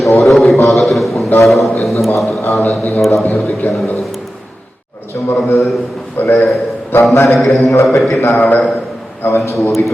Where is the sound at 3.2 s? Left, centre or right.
Left.